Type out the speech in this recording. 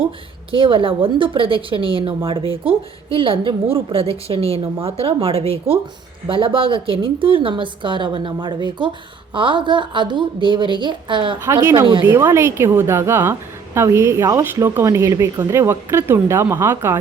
ಕೇವಲ ಒಂದು ಪ್ರದಕ್ಷಿಣೆಯನ್ನು ಮಾಡಬೇಕು, ಇಲ್ಲಾಂದರೆ ಮೂರು ಪ್ರದಕ್ಷಿಣೆಯನ್ನು ಮಾತ್ರ ಮಾಡಬೇಕು. ಬಲಭಾಗಕ್ಕೆ ನಿಂತು ನಮಸ್ಕಾರವನ್ನು ಮಾಡಬೇಕು. ಆಗ ಅದು ದೇವರಿಗೆ. ಹಾಗೆ ನಾವು ದೇವಾಲಯಕ್ಕೆ ಹೋದಾಗ ನಾವು ಯಾವ ಶ್ಲೋಕವನ್ನು ಹೇಳಬೇಕು ಅಂದರೆ, ವಕ್ರತುಂಡ ಮಹಾಕಾಯ.